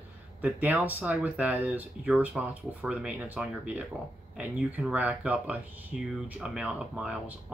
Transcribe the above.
The downside with that is you're responsible for the maintenance on your vehicle, and you can rack up a huge amount of miles.